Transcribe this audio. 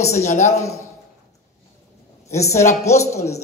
Señalaron es ser apóstoles.